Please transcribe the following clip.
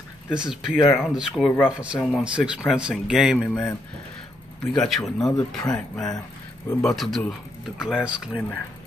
This is PR underscore Rafa 716 Pranks and Gaming, man. We got you another prank, man. We're about to do the glass cleaner.